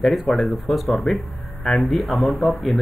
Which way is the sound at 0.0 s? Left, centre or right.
Centre.